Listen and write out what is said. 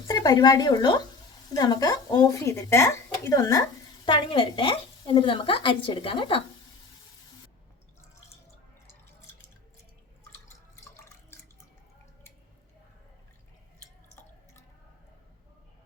ഇത്ര പരിപാടിയേ ഉള്ളൂ. ഇത് നമുക്ക് ഓഫ് ചെയ്തിട്ട് ഇതൊന്ന് തണിഞ്ഞു വരട്ടെ. എന്നിട്ട് നമുക്ക് അരിച്ചെടുക്കാം കേട്ടോ.